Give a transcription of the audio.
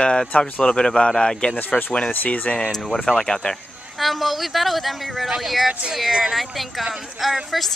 Talk to us a little bit about getting this first win of the season and what it felt like out there. Well, we battled with Embry-Riddle year after year, and I think our first